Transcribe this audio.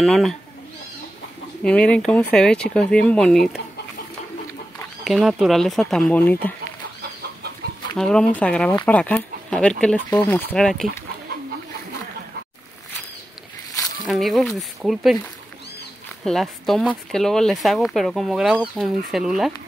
Anona. Y miren cómo se ve, chicos, bien bonito. Qué naturaleza tan bonita. Ahora vamos a grabar para acá, a ver qué les puedo mostrar aquí. Amigos, disculpen las tomas que luego les hago, pero como grabo con mi celular.